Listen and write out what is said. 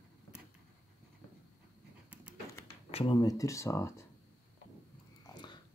Kilometr saat.